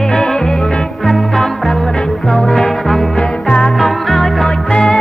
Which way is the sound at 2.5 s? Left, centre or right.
Centre.